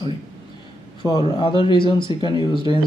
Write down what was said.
For other reasons you can use range.